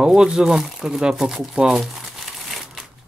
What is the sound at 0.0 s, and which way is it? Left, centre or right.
Speech, centre.